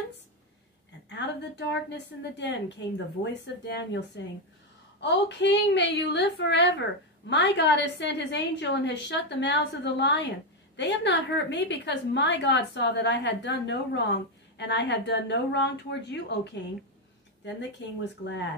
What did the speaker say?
And out of the darkness in the den came the voice of Daniel saying, O king, may you live forever. My God has sent his angel and has shut the mouths of the lion. They have not hurt me because my God saw that I had done no wrong, and I have done no wrong toward you, O king. Then the king was glad.